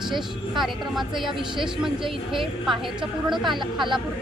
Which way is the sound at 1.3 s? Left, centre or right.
Centre.